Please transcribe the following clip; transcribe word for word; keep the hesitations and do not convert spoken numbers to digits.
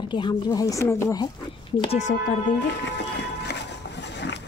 के हम जो है इसमें जो है नीचे सो कर देंगे।